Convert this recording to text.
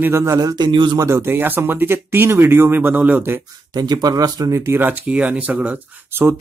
निधन झालेलं, ते न्यूजमध्ये होते. या संबंधीचे 3 व्हिडिओ मी बनवले होते, त्यांची परराष्ट्र नीती, राजकीय आणि सगळंच. सो.